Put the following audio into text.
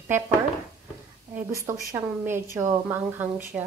Pepper. Eh, gusto siyang medyo maanghang siya.